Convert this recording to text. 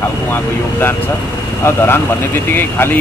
खालको उहाँको योगदान छ। धरान भन्ने बित्तिकै खालि।